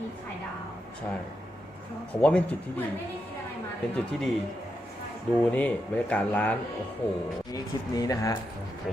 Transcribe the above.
ไข่ดาว ใช่ ผมว่าเป็นจุดที่ดี เหมือนไม่ได้คิดอะไรมา เป็นจุดที่ดี ใช่ ดูนี่บรรยากาศร้าน โอ้โห นี่คลิปนี้นะฮะผม